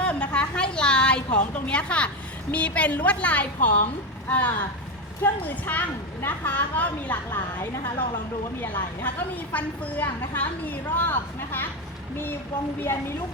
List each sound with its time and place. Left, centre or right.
0.0 s a sound: centre
2.5 s a woman's voice: centre
7.3 s a woman's voice: left
9.3 s a woman's voice: left
12.8 s a woman's voice: left